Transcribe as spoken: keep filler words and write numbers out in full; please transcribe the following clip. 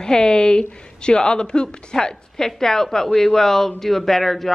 Hay. She got all the poop picked out, but we will do a better job.